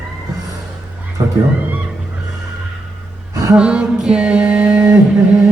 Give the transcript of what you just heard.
갈게요. 함께.